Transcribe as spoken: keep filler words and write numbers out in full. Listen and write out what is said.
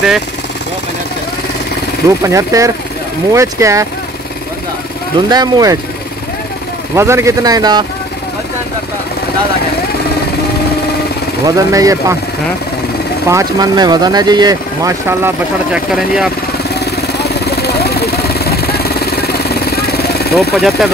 दो पचहत्तर। मुँह क्या है? दुंदा है मुँह। वजन कितना है ना? वजन में ये पाँच पाँच मन में वजन है जी ये। माशाल्लाह बछड़ा चेक करें जी आप। दो पचहत्तर।